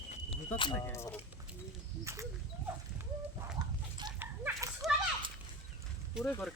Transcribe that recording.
পুরো।